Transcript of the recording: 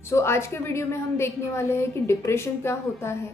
आज के वीडियो में हम देखने वाले हैं कि डिप्रेशन क्या होता है।